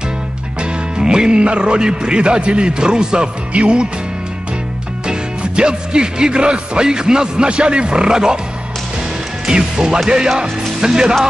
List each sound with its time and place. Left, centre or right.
0.6 s speech: right
3.5 s music: right
5.0 s music: right
9.5 s music: right
10.0 s speech: centre